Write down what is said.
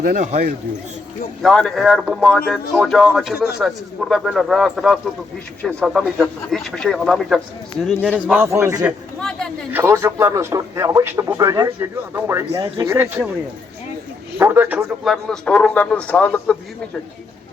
Madene hayır diyoruz. Yani eğer bu maden ocağı açılırsa siz burada böyle rahat rahat tutup hiçbir şey satamayacaksınız. Hiçbir şey alamayacaksınız. Ürünleriniz Bak bunu mahvolacak. bilin. Çocuklarınız ama işte bu bölgeye geliyor adam burayı zehir Gelecekler işte buraya. Burada çocuklarınız, torunlarınız sağlıklı büyümeyecek.